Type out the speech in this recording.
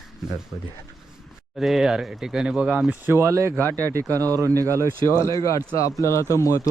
नर्मदे अरे अरे, या ठिकाणी बघा, आम्ही शिवालय घाट या ठिकाणावरून निघालो. शिवालय घाटचं आपल्याला तर महत्व.